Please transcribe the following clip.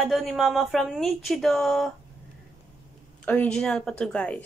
Ni Mama from Nichido. Original pa to, guys.